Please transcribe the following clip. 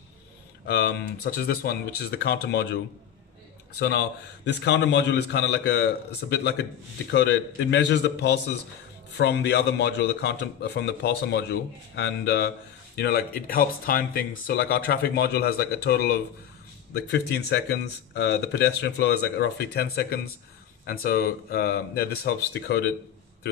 Such as this one, which is the counter module. So now this counter module is kind of like it's a bit like a decoder. It measures the pulses from the other module, the counter from the pulser module, and you know, like it helps time things. So like our traffic module has like a total of like 15 seconds. The pedestrian flow is like roughly 10 seconds, and so yeah, this helps decode it.